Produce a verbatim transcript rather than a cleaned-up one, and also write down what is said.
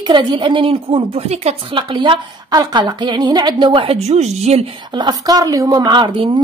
الفكرة ديال انني نكون بوحدي كتخلق ليا القلق. يعني هنا عندنا واحد جوج ديال الأفكار اللي هما معارضين.